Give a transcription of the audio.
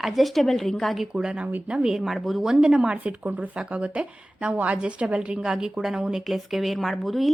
Adjustable ring ಆಗಿ ಕೂಡ ನಾವು ಇದನ್ನ ವೇರ್ ಮಾಡ್ಬೋದು. ಒಂದನ್ನು ಮಾಡಿಸಿಟ್ಕೊಂಡ್ರು ಸಾಕಾಗುತ್ತೆ. ನಾವು ಅಡ್ಜಸ್ಟಬಲ್ ರಿಂಗ್ ಆಗಿ ಕೂಡ ನಾವು ನೆಕ್ಲೆಸ್ಗೆ ವೇರ್ ಮಾಡ್ಬೋದು.